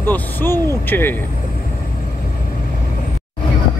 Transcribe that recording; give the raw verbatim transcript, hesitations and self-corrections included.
Do Sul, tchê.